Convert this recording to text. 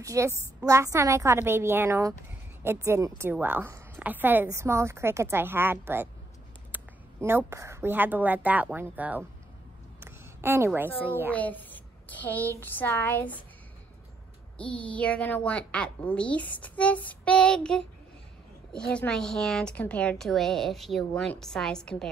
Just last time I caught a baby anole, it didn't do well. I fed it the smallest crickets I had, but nope, we had to let that one go. Anyway, so yeah. With cage size, you're gonna want at least this big. Here's my hand compared to it if you want size comparison.